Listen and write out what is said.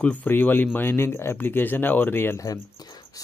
Free वाली mining application है और रियल है।